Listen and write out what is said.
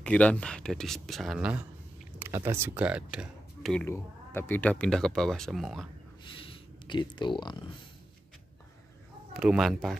Parkiran ada di sana, atas juga ada dulu, tapi udah pindah ke bawah semua. Gitu, Perumahan